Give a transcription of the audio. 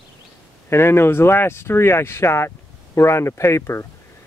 And then those last three I shot were on the paper.